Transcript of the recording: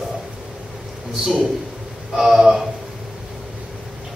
And so,